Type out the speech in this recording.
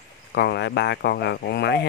Còn lại ba con là con mái ha.